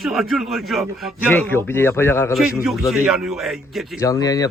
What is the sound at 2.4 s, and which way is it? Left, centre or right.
Speech, centre.